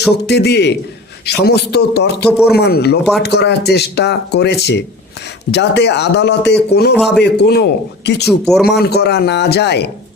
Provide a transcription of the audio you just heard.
শক্তি দিয়ে সমস্ত তথ্য প্রমাণ লোপাট করার চেষ্টা করেছে, যাতে আদালতে কোনোভাবে কোনো কিছু প্রমাণ করা না যায়।